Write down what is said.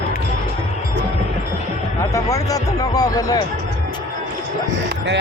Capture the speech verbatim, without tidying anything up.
आता बघ जातो नको गॉगल.